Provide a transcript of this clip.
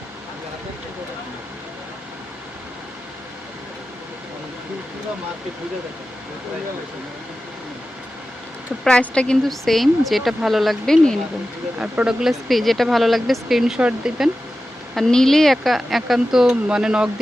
তো প্রাইসটা কিন্তু সেম, যেটা ভালো লাগবে নিয়ে নেবেন। আর প্রোডাক্টগুলো যেটা ভালো লাগবে স্ক্রিনশট দিবেন, আর নিলে একান্ত মানে নক।